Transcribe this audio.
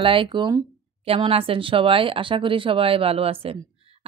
আলাইকুম, কেমন আছেন সবাই? আশা করি সবাই ভালো আছেন।